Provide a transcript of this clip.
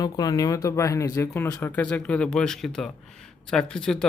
কোনো নিয়মিত বাহিনী, যে কোনো সরকারি চাকরি হতে বহিষ্কৃত, চাকরিচ্যুত।